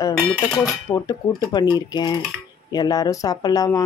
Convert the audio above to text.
முட்டைக்கோஸ் போட்டு கூட்டு பண்ணியிருக்கேன். எல்லோரும் சாப்பிட்லாம் வாங்க.